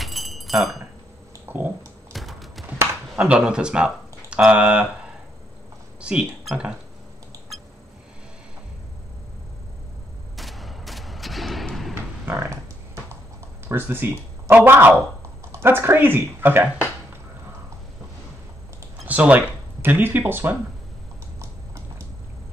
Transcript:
Okay. Cool. I'm done with this map. C. Okay. Alright. Where's the sea? Oh, wow! That's crazy! Okay. So, like, can these people swim?